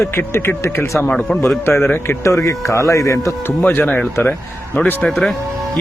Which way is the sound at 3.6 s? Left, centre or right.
Left.